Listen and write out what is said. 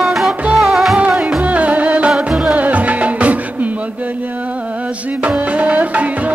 Αγαπάει, με λατρεύει, μ' αγκαλιάζει, με φιλάει.